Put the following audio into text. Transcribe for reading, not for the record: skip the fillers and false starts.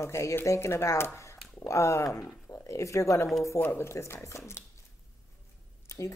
Okay, you're thinking about if you're going to move forward with this person. You